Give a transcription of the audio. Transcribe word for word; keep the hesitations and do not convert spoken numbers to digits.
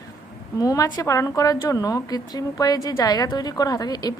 মৌমাছি পালন করার জন্য কৃত্রিম উপায়ে যে জায়গা তৈরি করা হয় তাকে।